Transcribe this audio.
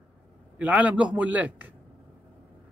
العالم له ملاك.